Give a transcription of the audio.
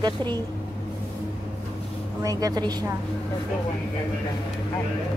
Omega 3. Omega 3 siya. Ito, 1.5 lang.